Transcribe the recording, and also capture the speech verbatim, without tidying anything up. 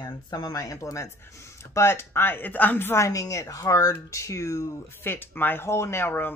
And some of my implements. But I, it's, I'm finding it hard to fit my whole nail room.